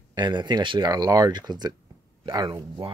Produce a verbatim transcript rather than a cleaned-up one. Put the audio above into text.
And I think I should have got a large because I don't know why.